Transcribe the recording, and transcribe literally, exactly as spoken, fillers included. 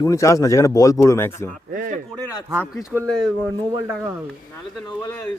উনি চান্স না যেখানে বল পড়বে maximum. Half kiss করলে নো বল টাকা হবে। নাহলে তো নো বলে।